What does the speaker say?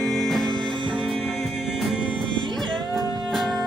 (no speech)